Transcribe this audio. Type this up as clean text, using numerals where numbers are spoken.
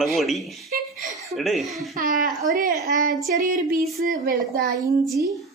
മുളക് പൊടി ഒരു ചെറിയൊരു പീസ് വെളുത്ത ഇഞ്ചി.